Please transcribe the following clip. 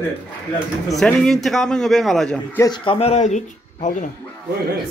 Senin intikamını ben alacağım. Geç kamerayı tut. Pardon.